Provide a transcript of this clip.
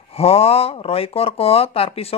হ ৰয়কৰ ক, তাৰপিছত।